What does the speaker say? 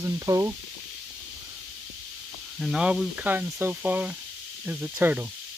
Pole, and all we've caught so far is a turtle.